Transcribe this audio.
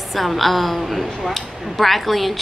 Some broccoli and